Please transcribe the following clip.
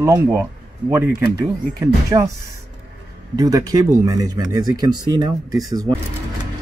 Longguo, what you can do, you can just do the cable management. As you can see now, this is one.